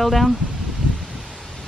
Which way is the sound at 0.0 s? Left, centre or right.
Centre.